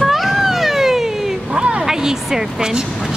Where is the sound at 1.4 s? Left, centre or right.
Right.